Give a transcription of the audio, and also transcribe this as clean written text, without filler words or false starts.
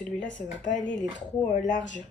Celui-là, ça va pas aller, il est trop large.